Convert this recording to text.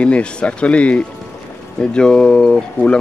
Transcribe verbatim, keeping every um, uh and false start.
Linis. Actually, medyo kulang.